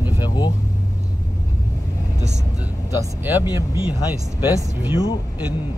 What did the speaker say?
Ungefähr hoch. Das Airbnb heißt Best View in.